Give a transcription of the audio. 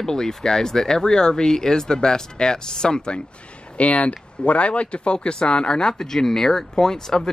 Belief, guys, that every RV is the best at something. And what I like to focus on are not the generic points of the